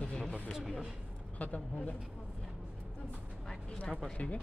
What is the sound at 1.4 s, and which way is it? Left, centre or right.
Speech, left.